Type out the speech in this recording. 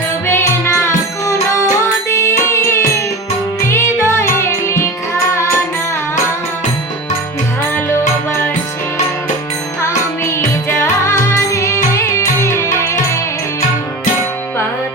না কোনো দিন হৃদয়ে লেখা নাম। ভালোবাসি আমি যারে।